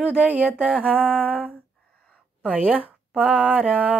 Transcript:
हृदयतः पयः पारा।